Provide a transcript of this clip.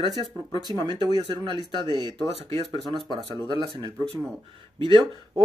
Gracias, próximamente voy a hacer una lista de todas aquellas personas para saludarlas en el próximo video.